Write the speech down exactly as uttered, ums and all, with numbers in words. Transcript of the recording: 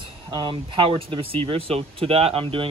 Um, power to the receiver. So to that, I'm doing